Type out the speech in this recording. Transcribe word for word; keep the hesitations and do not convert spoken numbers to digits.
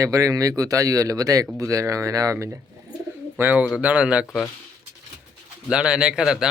ભરીને મૂક્યું તાજું, એટલે બધા કબૂતર આવા મીંડ્યા. હું આવ્યો તો દાણા નાખવા, દાણા નાખ્યા હતા.